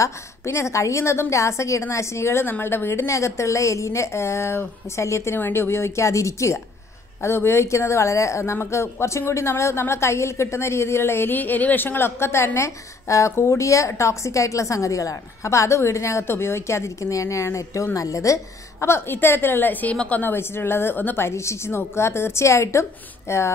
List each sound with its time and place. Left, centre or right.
0.0 s a woman's voice: left
3.1 s a woman's voice: left
5.4 s speech: left
7.2 s speech: left
11.3 s a woman's voice: left
12.5 s a woman's voice: left
16.3 s speech: left
17.9 s a woman's voice: left
20.3 s a woman's voice: left
21.3 s speech: left